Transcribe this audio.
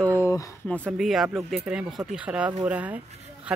तो मौसम भी आप लोग देख रहे हैं बहुत ही ख़राब हो रहा है।